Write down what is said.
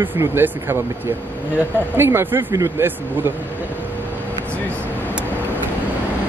5 Minuten essen kann man mit dir. Ja. Nicht mal 5 Minuten essen, Bruder. Süß.